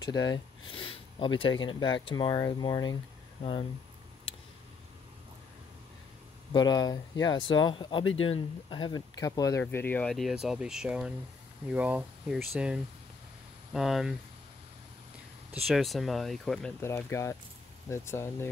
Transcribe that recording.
Today. I'll be taking it back tomorrow morning. Yeah, so I'll be doing, I have a couple other video ideas I'll be showing you all here soon. To show some equipment that I've got that's new.